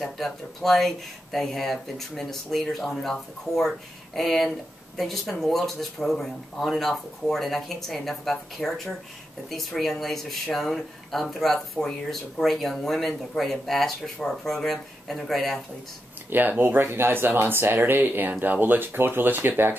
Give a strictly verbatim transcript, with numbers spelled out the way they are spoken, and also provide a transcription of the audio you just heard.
Stepped up their play. They have been tremendous leaders on and off the court, and they've just been loyal to this program on and off the court. And I can't say enough about the character that these three young ladies have shown um, throughout the four years. They're great young women, they're great ambassadors for our program, and they're great athletes. Yeah, we'll recognize them on Saturday, and uh, we'll let you, Coach, we'll let you get back.